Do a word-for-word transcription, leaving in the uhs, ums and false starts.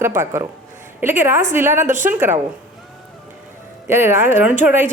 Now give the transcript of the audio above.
કૃપા કરો, એટલે કે રાસલીલાના દર્શન કરાવો. ત્યારે રણછોડરાયજી.